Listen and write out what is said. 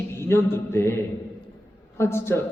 12년도 때 한 진짜.